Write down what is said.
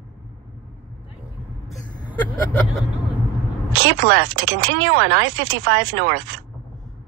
Keep left to continue on I-55 North.